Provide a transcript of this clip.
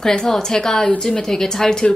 그래서 제가 요즘에 되게 잘 들고